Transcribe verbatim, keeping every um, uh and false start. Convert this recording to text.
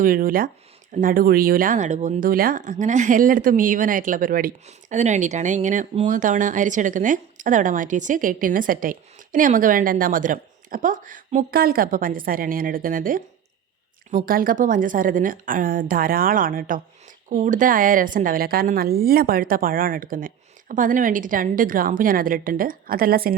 വീഴൂല, നടുകുഴിയൂല, നടുപൊന്തൂല, അങ്ങനെ എല്ലായിടത്തും ഈവനായിട്ടുള്ള പരിപാടി. അതിന് വേണ്ടിയിട്ടാണ് ഇങ്ങനെ മൂന്ന് തവണ അരിച്ചെടുക്കുന്നത്. അതവിടെ മാറ്റി വെച്ച് കേക്ക് ടിന്ന് സെറ്റായി. ഇനി നമുക്ക് വേണ്ട എന്താ? മധുരം. അപ്പോൾ മുക്കാൽ കപ്പ് പഞ്ചസാരയാണ് ഞാൻ എടുക്കുന്നത്. മുക്കാൽ കപ്പ് പഞ്ചസാര ഇതിന് ധാരാളമാണ് കേട്ടോ. കൂടുതലായ രസം ഉണ്ടാവില്ല, കാരണം നല്ല പഴുത്ത പഴമാണ് എടുക്കുന്നത്. അപ്പോൾ അതിന് വേണ്ടിയിട്ട് രണ്ട് ഗ്രാമ്പ് ഞാൻ അതിലിട്ടുണ്ട്. അതല്ല.